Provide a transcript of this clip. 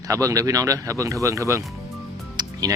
ถ้าเบิ่งเด้อพี่น้องเด้อ ถ้าเบิ่ง ถ้าเบิ่ง ถ้าเบิ่ง นี่นะ